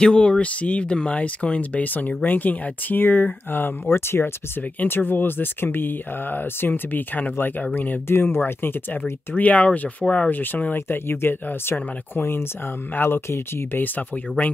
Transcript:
You will receive Demize coins based on your ranking at tier or tier at specific intervals. This can be assumed to be kind of like Arena of Doom, where I think it's every 3 hours or 4 hours or something like that. You get a certain amount of coins allocated to you based off what your rank